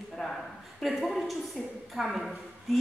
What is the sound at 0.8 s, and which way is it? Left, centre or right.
A woman's voice, centre.